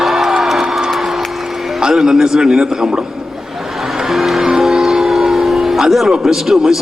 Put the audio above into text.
ಆದ್ರೆ ನನ್ನ ಹೆಸರು ನೀನೇ ತಗೊಂಬಿಡು. ಅದೇ ಅಲ್ವಾ ಬೆಸ್ಟ್ ಮೈಸೂರು.